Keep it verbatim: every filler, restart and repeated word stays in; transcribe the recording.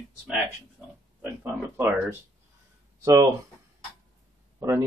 Some action film, if I can find my pliers. So what I need.